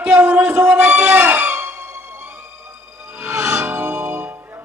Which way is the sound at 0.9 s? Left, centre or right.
Right.